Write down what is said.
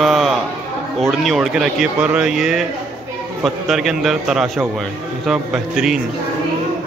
ओढ़नी ओढ़ के रखी है, पर ये पत्थर के अंदर तराशा हुआ है, ऐसा बेहतरीन।